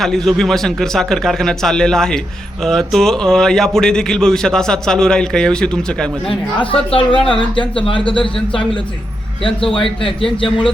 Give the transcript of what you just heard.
खाली जो भीमाशंकर साखर कारखाना चाललेला आहे, तो यापुढे देखील भविष्यात असाच चालू राहील का, याविषयी तुमचं काय मत आहे? नाही नाही, असंच चालू राहणार आणि त्यांचं मार्गदर्शन चांगलंच आहे, त्यांचं वाईट नाही, त्यांच्यामुळं.